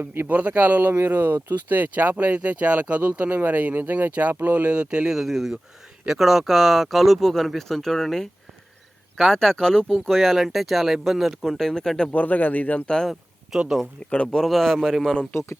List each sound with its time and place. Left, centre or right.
0.0 s speech: right
0.3 s speech: right
5.1 s speech: centre
12.1 s a man's voice: left
13.5 s speech: centre
14.3 s speech: centre